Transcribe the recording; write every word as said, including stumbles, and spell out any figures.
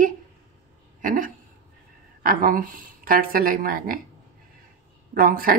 है ना। अब हम थर्ड सिलाई में आ गए, रॉन्ग साइड।